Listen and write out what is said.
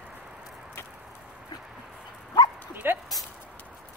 Leave it.